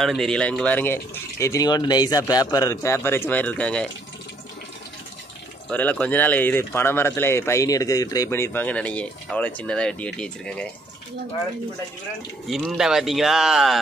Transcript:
தெரியல. இங்கே பாருங்க, எத்தனை கொண்டு நைஸாக பேப்பர் வச்ச மாதிரி இருக்காங்க. ஒருவேளை கொஞ்ச நாள் இது பனை மரத்தில் பயணி எடுக்கிறதுக்கு ட்ரை பண்ணியிருப்பாங்கன்னு நினைக்கிறேன். அவ்வளோ சின்னதாக வெட்டி வெட்டி வச்சுருக்காங்க. இந்த பார்த்தீங்களா?